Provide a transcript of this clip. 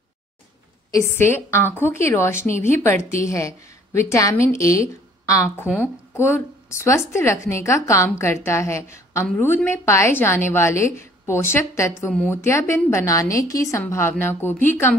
इससे आंखों की रोशनी भी बढ़ती है। विटामिन ए आंखों को स्वस्थ रखने का काम करता है। अमरूद में पाए जाने वाले पोषक तत्व मोतियाबिंद बनाने की संभावना को भी कम।